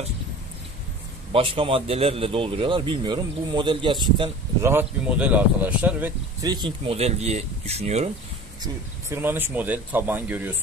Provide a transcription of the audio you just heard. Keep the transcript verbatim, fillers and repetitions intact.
Başka maddelerle dolduruyorlar, bilmiyorum. Bu model gerçekten rahat bir model arkadaşlar ve trekking model diye düşünüyorum. Şu tırmanış model taban görüyorsunuz.